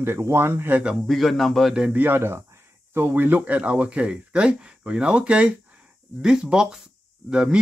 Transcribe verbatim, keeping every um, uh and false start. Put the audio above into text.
That one has a bigger number than the other. So we look at our case, okay? So in our case, this box, the